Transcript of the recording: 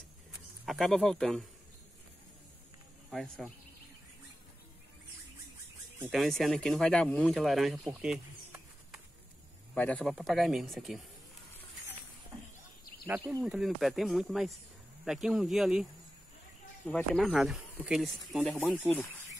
Acaba voltando. Olha só. Então esse ano aqui não vai dar muita laranja, porque vai dar só pra papagaio mesmo isso aqui. Dá tem muito ali no pé, tem muito, mas daqui um dia ali não vai ter mais nada, porque eles estão derrubando tudo.